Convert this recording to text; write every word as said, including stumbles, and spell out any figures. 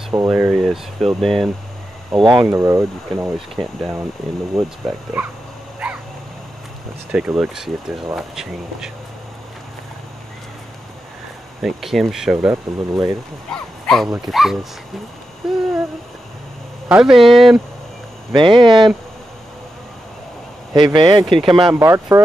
This whole area is filled in along the road. You can always camp down in the woods back there. Let's take a look, see if there's a lot of change. I think Kim showed up a little later. Oh, look at this. Hi, Van. Van. Hey, Van, can you come out and bark for us?